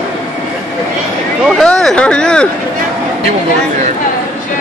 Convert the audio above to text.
Oh, hey, how are you? He won't go in there.